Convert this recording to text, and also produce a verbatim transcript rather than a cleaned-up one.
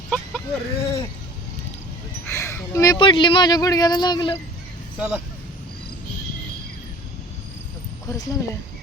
अरे. मी पडली, माझ्या गुडघ्याला लागलं. चला. खरंच लागलं.